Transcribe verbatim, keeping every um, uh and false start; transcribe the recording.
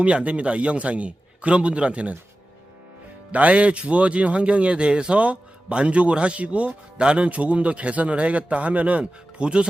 안 됩니다. 이 영상이 그런 분들한테는 나의 주어진 환경에 대해서 만족을 하시고 나는 조금 더 개선을 해야겠다 하면은 보조.